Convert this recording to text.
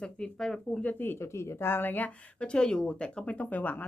ศักดิ์สิทธิ์ไปภูมิเจ้าที่เจ้าที่เจ้าทางอะไรเงี้ยก็เชื่ออยู่แต่ก็ไม่ต้องไปหวัง